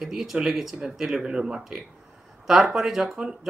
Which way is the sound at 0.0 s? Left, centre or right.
Centre.